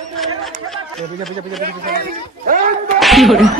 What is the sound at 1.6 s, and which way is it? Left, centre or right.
Speech, right.